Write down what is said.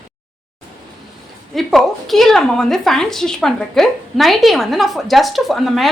இப்போது கீழே நம்ம வந்து ஃபேண்ட் ஸ்டிச் பண்ணுறதுக்கு நைட்டியை வந்து நான் ஜஸ்ட் அந்த மேலே.